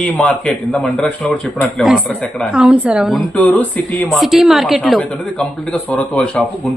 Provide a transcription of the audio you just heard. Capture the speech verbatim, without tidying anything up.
Market. ఇందా మన introduction లో కూడా చెప్పినట్లే అడ్రస్ ఎక్కడ అని. అవును సార్, అవును. గుంటూరు city city market లో. కంప్లీట్ గా సూరత్ వాళ్ళ షాపు.